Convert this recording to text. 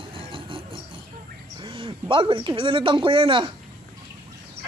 Bago, pinalitan ko yan ah.